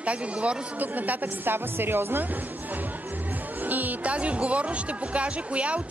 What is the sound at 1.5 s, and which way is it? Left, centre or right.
Speech, right.